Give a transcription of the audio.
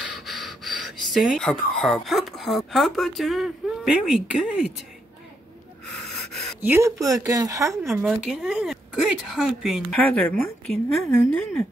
Say hop hop hop hop hop. Very good. You book a monkey. Good hopping. Hello monkey.